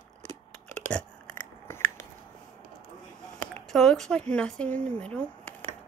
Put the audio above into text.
So it looks like nothing in the middle.